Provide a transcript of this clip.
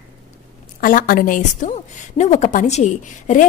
అలా అనునయిస్తూ, నువ్వు ఒక పని చెయ్యి.